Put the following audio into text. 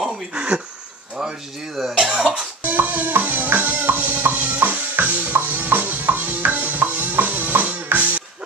Wrong with you? Why would you do that?